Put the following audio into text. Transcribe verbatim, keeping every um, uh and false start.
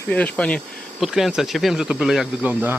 Wiesz, panie, podkręcać. Ja wiem, że to byle jak wygląda.